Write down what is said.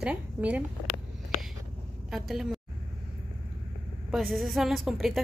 Miren. Pues esas son las compritas.